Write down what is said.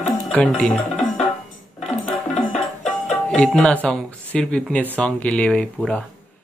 Continue. इतना song सिर्फ इतने सॉन्ग के लिए भाई पूरा।